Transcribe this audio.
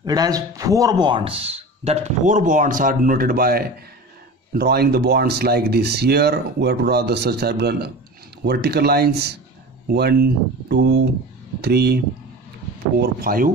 It has four bonds. That four bonds are denoted by drawing the bonds like this. Here we have to draw the such type of vertical lines 1, 2, 3, 4, 5.